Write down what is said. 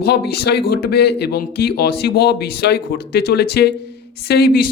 বিষয় ঘটবে এবং কি অশুভ বিষয় ঘটতে চলেছে সেই।